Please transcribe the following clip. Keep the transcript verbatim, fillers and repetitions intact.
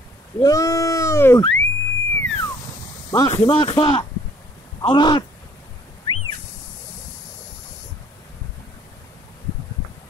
Yo! Махи, маха! Алрат!